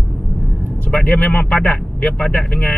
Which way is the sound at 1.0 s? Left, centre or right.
Left.